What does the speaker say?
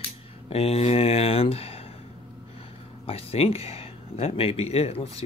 And I think that may be it. Let's see.